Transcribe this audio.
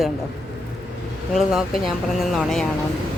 കണ്ടോ? നിങ്ങൾ നോക്ക്, ഞാൻ പറഞ്ഞ നുണയാണോ?